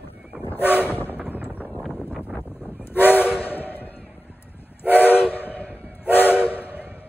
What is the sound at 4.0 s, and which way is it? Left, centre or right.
Vehicle, centre.